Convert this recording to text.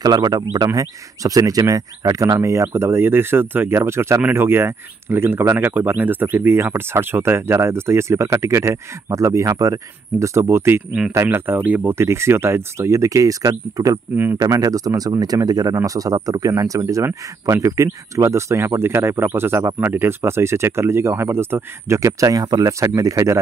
Colour button है सबसे नीचे में राइट कॉर्नर में, ये आपको दबा। ये देखिए तो 11:04 हो गया है, लेकिन घबराने का कोई बात नहीं दोस्तों, फिर भी यहाँ पर सर्च होता है जा रहा है दोस्तों। ये स्लीपर का टिकट है, मतलब यहाँ पर दोस्तों बहुत ही टाइम लगता है और ये बहुत ही रिक्सी होता है दोस्तों। ये देखिए इसका टोटल पेमेंट है दोस्तों नीचे में दिखा रहा है 977 रुपया, 977.15। उसके बाद दोस्तों यहाँ पर दिखा रहा है पूरा प्रोसेस, आप अपना डिटेल्स पूरा सही से चेक कर लीजिएगा। वहाँ पर दोस्तों जो कैप्चा यहाँ पर लेफ्ट साइड में दिखाई दे रहा है।